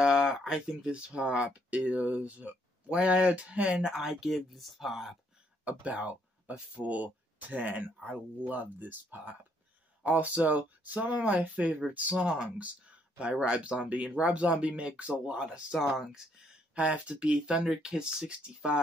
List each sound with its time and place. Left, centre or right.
0.0 s a sound: centre
0.4 s speech: centre
3.8 s speech: centre
4.3 s speech: centre
5.7 s speech: right
12.2 s speech: centre
12.4 s speech: right
15.9 s speech: centre
16.7 s speech: right